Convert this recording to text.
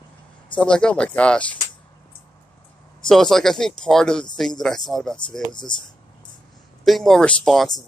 So I'm like, oh my gosh. So it's like, I think part of the thing that I thought about today was just being more responsible.